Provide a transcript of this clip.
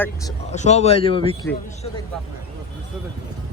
সব হয়ে যাবে বিক্রি।